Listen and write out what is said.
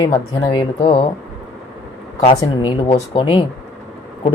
మధ్యన వేలుతో కాసిన నీళ్లు పోసుకొని కుడి.